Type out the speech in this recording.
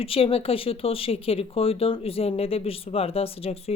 3 yemek kaşığı toz şekeri koydum. Üzerine de bir su bardağı sıcak su.